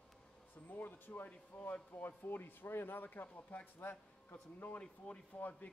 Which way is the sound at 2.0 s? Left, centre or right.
Left.